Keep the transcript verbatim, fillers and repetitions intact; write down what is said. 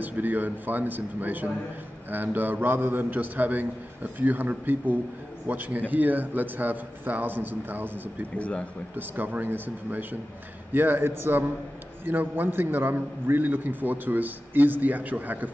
Video and find this information. And uh, rather than just having a few hundred people watching it here, let's have thousands and thousands of people Exactly. discovering this information. Yeah, it's um, you know, one thing that I'm really looking forward to is is the actual hackathon.